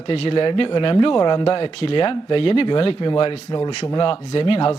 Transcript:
Stratejilerini önemli oranda etkileyen ve yeni güvenlik mimarisinin oluşumuna zemin.